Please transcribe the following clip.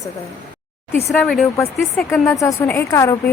आहे. तिसरा व्हिडिओ 35 सेकंदाचा असून एक आरोपी.